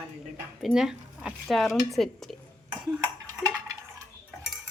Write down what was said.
പിന്നെ അച്ചാറും സെറ്റ്.